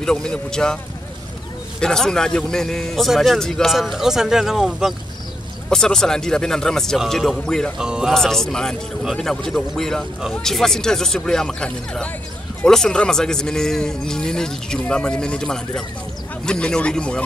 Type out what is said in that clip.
Pita kumene kuja, pena sunadye kumene, zimachitika. Osalandira ndalama mubanka? Osati osalandira, pena ndalama zija kuchedwa kubwera. Koma osati sitimalandira, koma pena kuchedwa kubwera, chifukwa si nthawi zonse player amakhala ndi ndalama. Olonso ndalama zake zimene ninene chilungamo limene timalandira kunoko ndi mmene ulili moyo.